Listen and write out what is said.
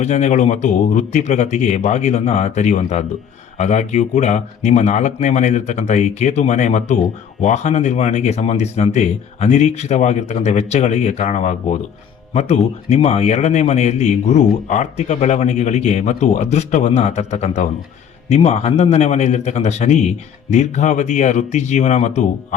ಯೋಜನೆಗಳು ಮತ್ತು ವೃತ್ತಿ ಪ್ರಗತಿಗೆ ಬಾಗಿಲನ್ನು ತೆರೆಯುವಂತಹದ್ದು. ಆದಾಗ್ಯೂ ಕೂಡ ನಿಮ್ಮ ನಾಲ್ಕನೇ ಮನೆಯಲ್ಲಿರ್ತಕ್ಕಂಥ ಈ ಕೇತು ಮನೆ ಮತ್ತು ವಾಹನ ನಿರ್ವಹಣೆಗೆ ಸಂಬಂಧಿಸಿದಂತೆ ಅನಿರೀಕ್ಷಿತವಾಗಿರ್ತಕ್ಕಂಥ ವೆಚ್ಚಗಳಿಗೆ ಕಾರಣವಾಗಬಹುದು. ಮತ್ತು ನಿಮ್ಮ ಎರಡನೇ ಮನೆಯಲ್ಲಿ ಗುರು ಆರ್ಥಿಕ ಬೆಳವಣಿಗೆಗಳಿಗೆ ಮತ್ತು ಅದೃಷ್ಟವನ್ನು ತರ್ತಕ್ಕಂಥವನು. ನಿಮ್ಮ 11ನೇ ಮನೆಯಲ್ಲಿರ್ತಕ್ಕಂಥ ಶನಿ ದೀರ್ಘಾವಧಿಯ ವೃತ್ತಿ ಜೀವನ ಮತ್ತು